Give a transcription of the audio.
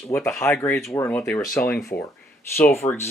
What the high grades were and what they were selling for. So, for